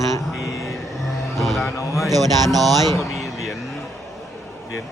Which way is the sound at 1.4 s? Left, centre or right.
Centre.